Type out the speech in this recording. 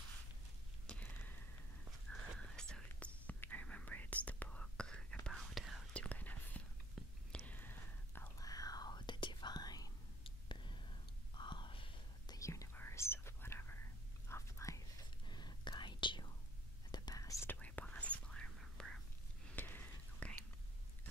Uh, so it's, I remember it's the book about how to kind of allow the divine of the universe, of whatever, of life, guide you the best way possible. I remember. Okay.